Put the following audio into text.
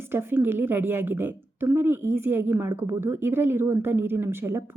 Stuffing ಇಲ್ಲಿ ರೆಡಿಯಾಗಿದೆ. ತುಂಬಾ ಈಸಿಯಾಗಿ ಮಾಡ್ಕೋಬೋದು. ಇದರಲ್ಲಿರುವಂಥ ನೀರಿನಂಶ ಎಲ್ಲ.